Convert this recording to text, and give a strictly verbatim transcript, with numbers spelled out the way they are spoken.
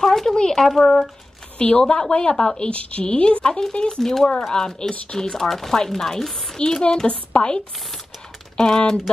Hardly ever feel that way about H Gs. I think these newer um, H Gs are quite nice. Even the spikes and the